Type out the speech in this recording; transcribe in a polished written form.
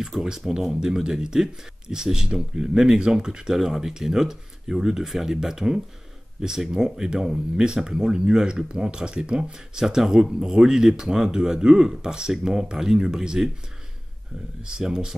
Correspondant des modalités. Il s'agit donc du même exemple que tout à l'heure avec les notes, et au lieu de faire les bâtons, les segments, eh bien on met simplement le nuage de points, on trace les points. Certains relient les points deux à deux, par segment, par ligne brisée. C'est à mon sens.